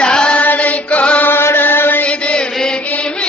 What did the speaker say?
யானை கோடவை திருகி.